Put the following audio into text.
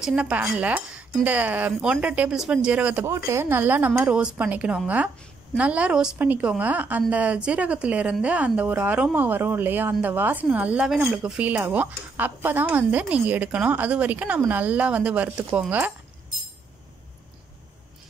சின்ன பேனில் இந்த 1.5 டேபிள் ஸ்பூன் ஜீரகத்தை போட்டு நல்லா நம்ம ரோஸ்ட் பண்ணிக்கணுங்க. நல்லா ரோஸ்ட் பண்ணிக்கோங்க. அந்த ஜீரகத்திலேருந்து அந்த ஒரு அரோமா வரும் இல்லையா, அந்த வாசனை நல்லாவே நம்மளுக்கு ஃபீல் ஆகும். அப்போ தான் வந்து நீங்கள் எடுக்கணும். அது வரைக்கும் நம்ம நல்லா வந்து வறுத்துக்கோங்க.